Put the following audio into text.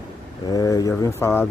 Já venho falado.